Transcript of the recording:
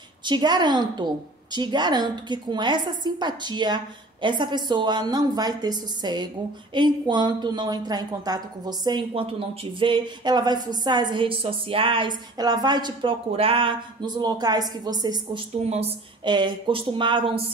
Te garanto que com essa simpatia, essa pessoa não vai ter sossego enquanto não entrar em contato com você, enquanto não te ver. Ela vai fuçar as redes sociais, ela vai te procurar nos locais que vocês costumavam se